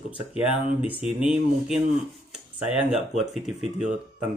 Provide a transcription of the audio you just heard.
Cukup sekian di sini, mungkin saya nggak buat video-video.